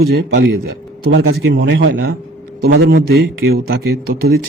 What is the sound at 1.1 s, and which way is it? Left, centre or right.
Speech, right.